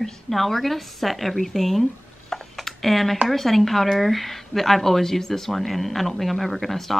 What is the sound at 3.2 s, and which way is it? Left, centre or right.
A woman's voice, centre.